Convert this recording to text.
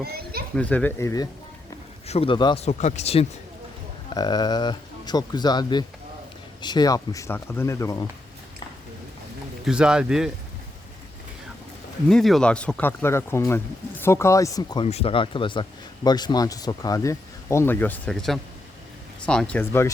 Müze ve evi. Şurada da sokak için çok güzel bir şey yapmışlar. Adı nedir onun? Güzel bir, ne diyorlar sokaklara konulan? Sokağa isim koymuşlar arkadaşlar. Barış Manço Sokağı diye. Onu da göstereceğim. Son kez Barış.